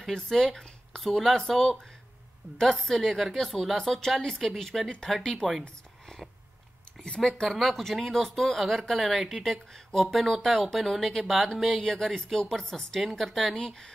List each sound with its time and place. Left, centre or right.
0.1 s speech: centre
5.4 s speech: left
7.2 s speech: centre
7.4 s speech: centre
11.8 s speech: centre